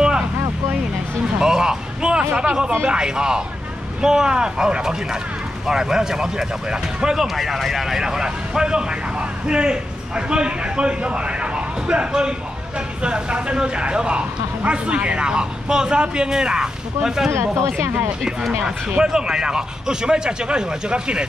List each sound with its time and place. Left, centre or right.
1.4 s a sound: centre
2.3 s a man's voice: right
7.2 s a man's voice: centre
17.8 s speech: right
18.9 s a man's voice: centre